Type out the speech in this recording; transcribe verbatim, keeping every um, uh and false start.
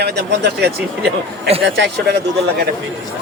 পঞ্চাশ টাকা চিনি, একটা চারশো টাকা দুধের লাগে একটা ফ্রি।